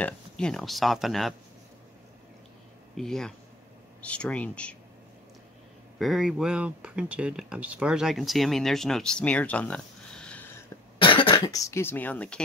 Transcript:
To, you know, soften up. Yeah, strange. Very well printed, as far as I can see. I mean, there's no smears on the, excuse me, on the